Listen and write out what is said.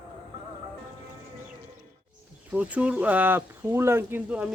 প্রচুর ফুল কিন্তু আমি।